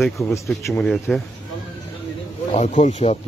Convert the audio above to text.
Kıbrıs Türk Cumhuriyeti. Alkol fiyatları.